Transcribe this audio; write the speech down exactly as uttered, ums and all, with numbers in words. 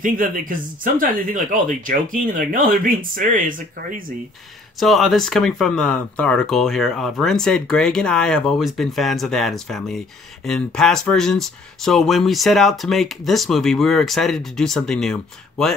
Think that because sometimes they think like, oh, they're joking, and they're like, no, they're being serious. They're crazy. So uh, this is coming from the, the article here. Uh, Varen said, Greg and I have always been fans of the Addams Family in past versions. So when we set out to make this movie, we were excited to do something new. What?